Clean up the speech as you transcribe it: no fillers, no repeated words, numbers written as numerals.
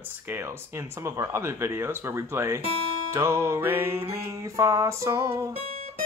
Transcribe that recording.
Scales in some of our other videos where we play Do, Re, Mi, Fa, Sol.